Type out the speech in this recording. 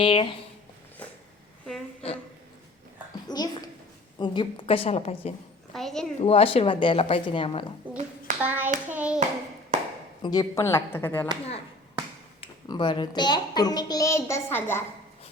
Gift. Gift कशाला पाहिजे? पाहिजे ना. तू आशीर्वाद द्यायला पाहिजे नाही आम्हाला? गिफ्ट पाहिजे. गिफ्ट पण लागतं का त्याला? हा. बरं ते पैर पडने के लिए 10,000.